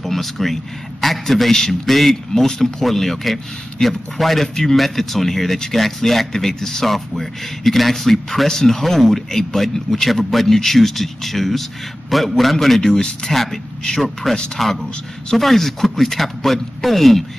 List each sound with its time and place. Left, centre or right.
0.0 s speech: centre
12.8 s speech: centre
13.3 s speech: centre